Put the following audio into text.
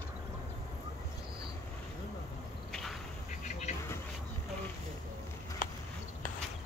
이런 하면 안 돼요. 18월 18월.